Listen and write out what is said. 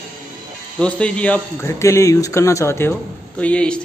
दोस्तों यदि आप घर के लिए यूज़ करना चाहते हो तो ये इस।